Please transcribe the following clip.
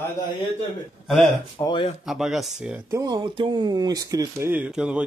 Galera, olha a bagaceira. Tem um inscrito aí, que eu não vou